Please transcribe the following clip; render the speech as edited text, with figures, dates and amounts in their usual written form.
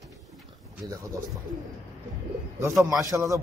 ये देखो दोस्तों, दोस्तों माशाल्लाह तो।